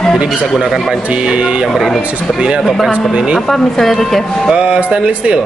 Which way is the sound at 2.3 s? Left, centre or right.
Centre.